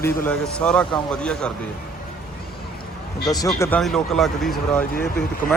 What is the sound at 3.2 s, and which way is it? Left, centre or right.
Speech, centre.